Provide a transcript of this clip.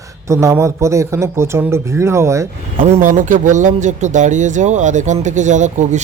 তো নামার পরে এখানে প্রচণ্ড ভিড় হওয়ায় আমি মানুকে বললাম যে একটু দাঁড়িয়ে যাও, আর এখান থেকে যারা কবি।